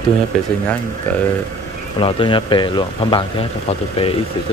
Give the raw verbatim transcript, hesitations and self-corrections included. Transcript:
Tôi nhớ về sinh nhá cái là tôi nhớ về luồng phong bằng thế cho họ tôi về ít sự.